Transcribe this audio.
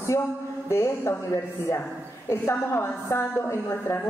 De esta universidad. Estamos avanzando en nuestra